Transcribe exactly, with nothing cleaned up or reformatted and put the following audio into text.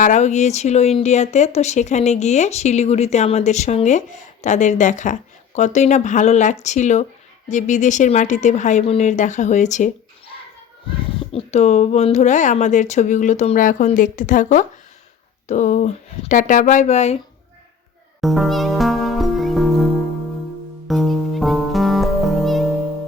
তারাও গিয়েছিল ইন্ডিয়াতে, তো সেখানে গিয়ে শিলিগুড়িতে আমাদের সঙ্গে তাদের দেখা। কতই না ভালো লাগছিল যে বিদেশের মাটিতে ভাই বোনের দেখা হয়েছে। তো বন্ধুরা, আমাদের ছবিগুলো তোমরা এখন দেখতে থাকো। তো tata, bye bye.